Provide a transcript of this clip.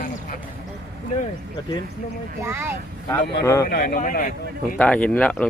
นมมาหน่อยนมให้หน่อย หลวงตาเห็นแล้วหลวง